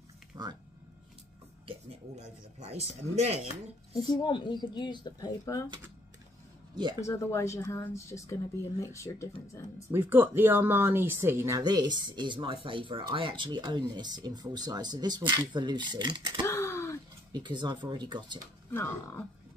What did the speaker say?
Right. Getting it all over the place. And then... If you want, you could use the paper. Yeah. Because otherwise your hand's just going to be a mixture of different scents. We've got the Armani C. Now this is my favourite. I actually own this in full size. So this will be for Lucy. Because I've already got it. No.